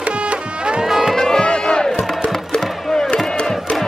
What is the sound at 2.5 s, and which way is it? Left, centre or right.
Music, left.